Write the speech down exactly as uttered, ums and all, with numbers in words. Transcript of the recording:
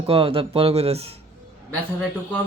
ক, তারপরে কইতাছি। ব্যথাটা একটু কম।